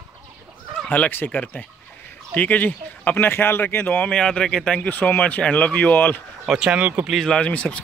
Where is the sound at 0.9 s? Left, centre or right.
Left.